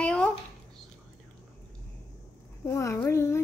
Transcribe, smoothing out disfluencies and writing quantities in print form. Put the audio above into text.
Wow, I really like.